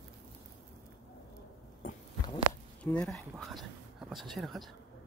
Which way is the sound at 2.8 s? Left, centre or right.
Centre.